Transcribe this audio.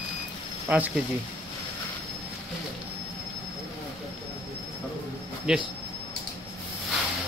5 KG. Yes.